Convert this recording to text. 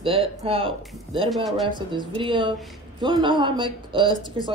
That about wraps up this video. If you want to know how I make stickers